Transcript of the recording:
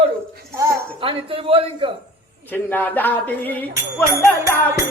అని ఇద్దరు పోదు ఇంకా. చిన్నదాది వండలాది.